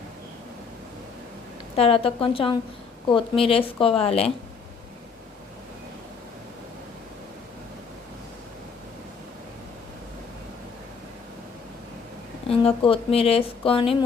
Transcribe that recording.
తర్వాత కొంచెం కొత్తిమీర వేసుకోవాలి. ఇంకా కొత్తిమీర వేసుకొని.